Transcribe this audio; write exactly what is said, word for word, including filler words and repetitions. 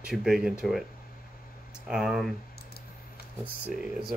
too big into it. Um, let's see, is there